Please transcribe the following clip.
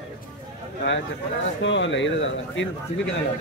Nah, este pedazo, leído aquí, sí que.